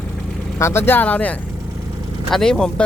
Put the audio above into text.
หางตัดหญ้าเราเนี่ย อันนี้ผมเติม